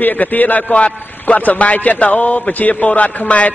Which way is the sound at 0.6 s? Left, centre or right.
Left.